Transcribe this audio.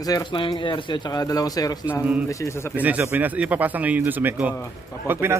Xerox ng ARC at saka dalawang Xerox ng lisensya sa Pinas. Lisensya sa Pinas. Ipapasa ngayon dun sa Mexico. Pag pinasa